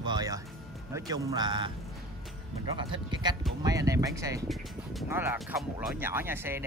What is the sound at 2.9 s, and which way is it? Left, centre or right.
Speech, centre.